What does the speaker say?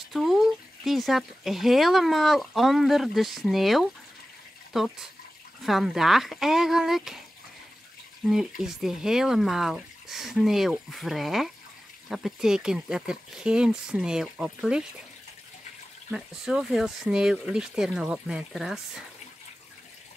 Stoel die zat helemaal onder de sneeuw tot vandaag eigenlijk. Nu is die helemaal sneeuwvrij. Dat betekent dat er geen sneeuw op ligt. Maar zoveel sneeuw ligt er nog op mijn terras.